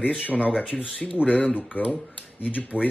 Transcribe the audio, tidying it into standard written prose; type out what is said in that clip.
Pressionar o gatilho segurando o cão e depois.